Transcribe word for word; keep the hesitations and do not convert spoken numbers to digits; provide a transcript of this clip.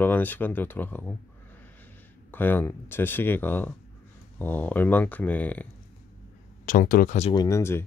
돌아가는 시간대로 돌아가고, 과연 제 시계가 어, 얼만큼의 정도를 가지고 있는지.